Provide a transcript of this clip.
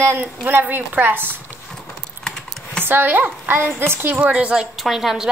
Then whenever you press. So yeah, I think this keyboard is like 20 times better.